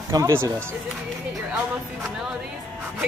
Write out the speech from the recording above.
Come visit us. Is if you hit your elbow through the middle of these.